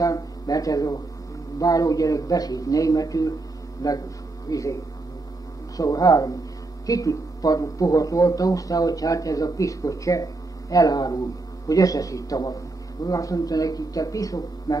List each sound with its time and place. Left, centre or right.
0.0 s a sound: left
1.6 s speech: left
5.8 s speech: left